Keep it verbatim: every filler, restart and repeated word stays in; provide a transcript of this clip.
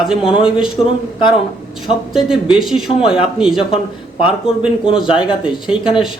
কাজে মনোনিবেশ করুন, কারণ সবচাইতে বেশি সময় আপনি যখন পার করবেন কোনো জায়গাতে, সেইখানে।